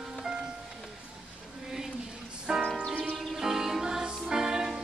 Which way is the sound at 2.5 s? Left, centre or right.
Centre.